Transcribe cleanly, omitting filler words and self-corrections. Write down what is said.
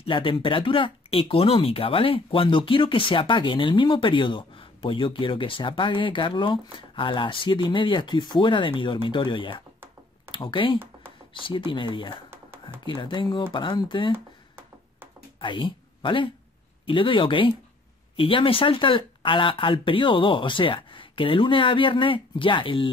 La temperatura económica, ¿vale? Cuando quiero que se apague en el mismo periodo. Pues yo quiero que se apague, Carlos, a las 7:30 estoy fuera de mi dormitorio ya. ¿Ok? 7:30. Aquí la tengo, para adelante. Ahí, ¿vale? Y le doy OK. Y ya me salta al periodo 2. O sea, que de lunes a viernes ya el